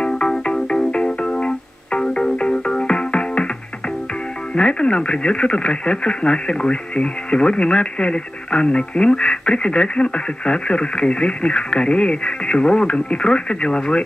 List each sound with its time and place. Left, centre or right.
0.0 s music: centre
4.6 s speech: centre